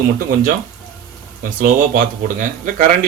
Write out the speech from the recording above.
மட்டும் கொஞ்சம் கொஞ்சம் ஸ்லோவாக பார்த்து போடுங்க. இல்லை கரண்டி.